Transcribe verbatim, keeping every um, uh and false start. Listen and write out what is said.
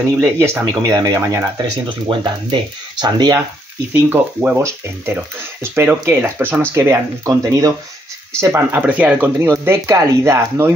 Y esta es mi comida de media mañana, trescientos cincuenta de sandía y cinco huevos enteros. Espero que las personas que vean el contenido sepan apreciar el contenido de calidad, no.